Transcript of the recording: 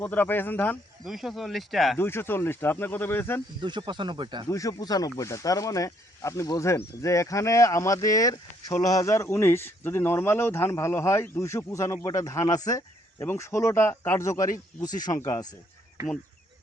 কতটা পেয়েছেন ধান? 240টা। 240টা। আপনি কত পেয়েছেন? 295টা। 295টা। তার মানে আপনি বোঝেন যে এখানে আমাদের 16,019 যদি নর্মালেও ধান ভালো হয়, 295টা ধান আছে এবং 16টা কার্যকারী গুছির সংখ্যা আছে। এমন।